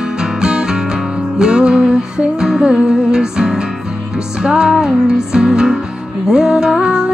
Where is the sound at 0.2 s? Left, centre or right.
Centre.